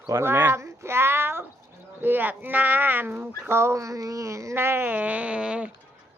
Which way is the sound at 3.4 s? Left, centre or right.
Right.